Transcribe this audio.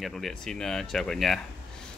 Nhật Điện xin chào cả nhà.